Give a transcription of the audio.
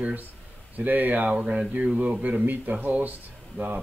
Today we're going to do a little bit of Meet the Host. The